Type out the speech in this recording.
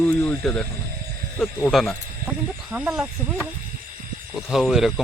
ওইটা দেখো না, তো ওটা না, কিন্তু ঠান্ডা লাগছে বুঝলে। কোথাও এরকম।